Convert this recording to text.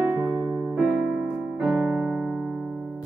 (no speech)